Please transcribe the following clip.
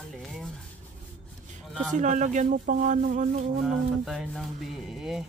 Kasi lalagyan mo pa nga ng ano, Unahan pa tayo ng BE.